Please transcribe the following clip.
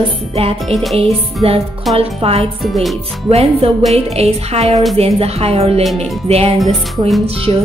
That it is the qualified weight. When the weight is higher than the higher limit, then the screen shows.